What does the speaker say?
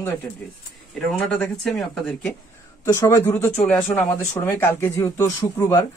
সুন্দর একটা ড্রেস। এটা ওনাটা দেখাচ্ছি আমি আপনাদেরকে। তো সবাই দ্রুত চলে আসুন আমাদের শোরুমে। কালকে যেহেতু শুক্রবার,